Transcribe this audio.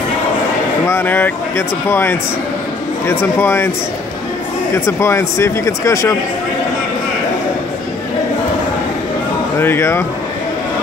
Come on, Eric. Get some points. Get some points. Get some points. See if you can squish them. There you go.